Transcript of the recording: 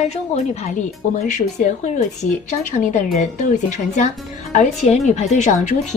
在中国女排里，我们熟悉的惠若琪、张常宁等人都已经成家，而前女排队长朱婷。